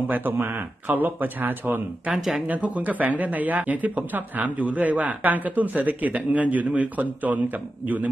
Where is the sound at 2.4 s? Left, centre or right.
Right.